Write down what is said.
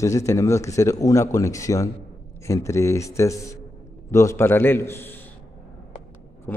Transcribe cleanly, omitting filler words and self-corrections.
Entonces tenemos que hacer una conexión entre estos dos paralelos. ¿Cómo